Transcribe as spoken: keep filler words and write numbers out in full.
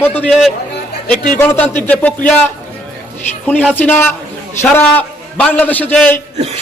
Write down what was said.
মধ্য দিয়ে একটি গণতান্ত্রিক যে প্রক্রিয়া, খুনি হাসিনা সারা বাংলাদেশে যে।